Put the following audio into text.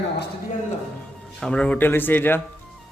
আমরা হোটেল হইছে এটা।